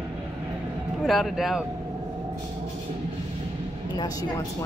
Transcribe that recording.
Without a doubt. Now she wants one.